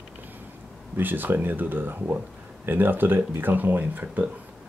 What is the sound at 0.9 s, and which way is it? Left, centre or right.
Speech, right.